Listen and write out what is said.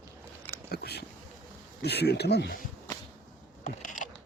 Bak kuzum. Bir suyun, tamam mı?